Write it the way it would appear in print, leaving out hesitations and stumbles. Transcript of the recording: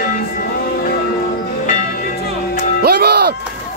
Ajmo!